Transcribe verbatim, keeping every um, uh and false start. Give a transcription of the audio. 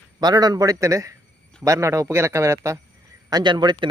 ಬರೋಡನ್ ಬಡಿತೇನೆ ಬರ್ನಾಟ ಉಪ್ಪುಗೆಲಕ್ಕ ಬರತ್ತ ಅಂಚನ್ ಬಡಿತೇನೆ.